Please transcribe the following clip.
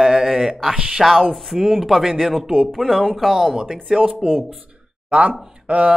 Achar o fundo para vender no topo. Não, calma, tem que ser aos poucos, tá?